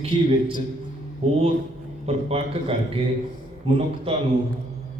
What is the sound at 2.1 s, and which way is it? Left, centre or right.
A man's voice, right.